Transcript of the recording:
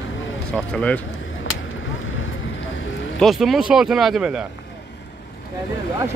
Satılır. Dostumun sortu nədir belə?